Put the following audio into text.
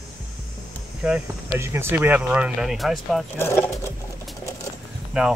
Okay, as you can see, we haven't run into any high spots yet. Now,